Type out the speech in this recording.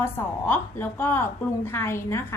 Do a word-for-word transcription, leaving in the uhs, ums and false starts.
ส แล้วก็กรุงไทยนะคะ